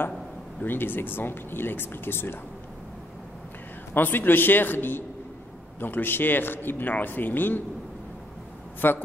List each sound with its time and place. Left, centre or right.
0.6 s a man's voice: left
3.9 s a man's voice: left
8.8 s a man's voice: left